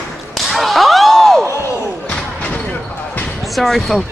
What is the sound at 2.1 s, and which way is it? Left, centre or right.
Slam, centre.